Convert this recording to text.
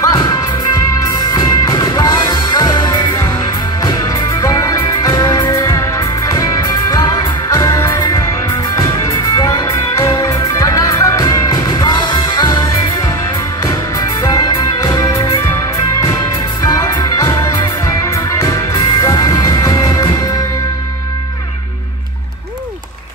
มา รักเอ่ย รักเอ่ย รักเอ่ย รักเอ่ยดังๆครับ รักเอ่ย รักเอ่ย รักเอ่ย รักเอ่ย